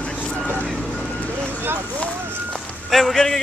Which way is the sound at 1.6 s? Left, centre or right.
Right.